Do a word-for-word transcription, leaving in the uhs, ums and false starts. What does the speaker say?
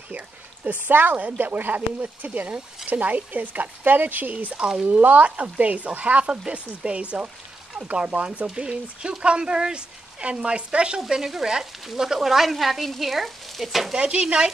Here. The salad that we're having with to dinner tonight is got feta cheese, a lot of basil. Half of this is basil, garbanzo beans, cucumbers, and my special vinaigrette. Look at what I'm having here. It's a veggie night.